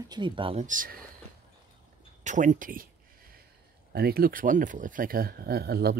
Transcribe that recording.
Actually balance 20, and it looks wonderful. It's like a lovely.